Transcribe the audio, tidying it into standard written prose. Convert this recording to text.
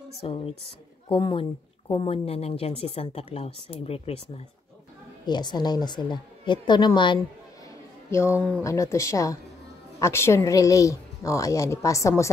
So, it's common na nandyan si Santa Claus every Christmas. Kaya sanay na sila. Ito naman, yung ano to siya, action relay. Oh, ayan, ipasa mo sa